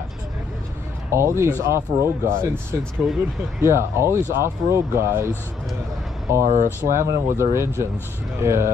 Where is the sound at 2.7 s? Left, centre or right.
Right.